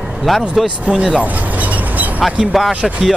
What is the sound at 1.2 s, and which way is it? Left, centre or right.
Vehicle, right.